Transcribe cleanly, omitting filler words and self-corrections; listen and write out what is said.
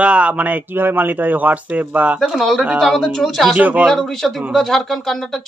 মানে কিভাবে মাল নিতে হয়, হোয়াটসঅ্যাপ বা দেখুন, অলরেডি তো আমাদের চলছে আসাম, বিহার, উড়িষ্যা, ত্রিপুরা, ঝাড়খণ্ড, কর্ণাটক।